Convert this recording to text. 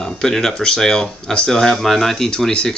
I'm putting it up for sale. I still have my 1926